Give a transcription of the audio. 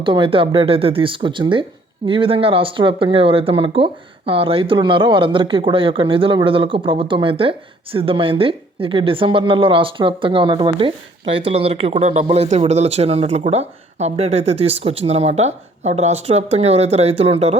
ప్రభుత్వం అయితే అప్డేట్ అయితే తీసుకొచ్చింది. ఈ విధంగా రాష్ట్ర వ్యాప్తంగా ఎవరైతే మనకు రైతులు ఉన్నారో వారందరికీ కూడా ఈ యొక్క నిధుల విడుదలకు ప్రభుత్వం అయితే సిద్ధమైంది. ఇక డిసెంబర్ నెలలో రాష్ట్ర వ్యాప్తంగా ఉన్నటువంటి రైతులందరికీ కూడా డబ్బులు అయితే విడుదల చేయనున్నట్లు కూడా అప్డేట్ అయితే తీసుకొచ్చిందనమాట. కాబట్టి రాష్ట్ర వ్యాప్తంగా ఎవరైతే రైతులు ఉంటారో.